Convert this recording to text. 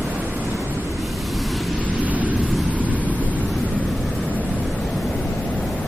(no speech)